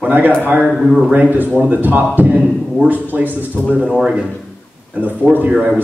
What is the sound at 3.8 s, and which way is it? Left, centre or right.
Speech, centre.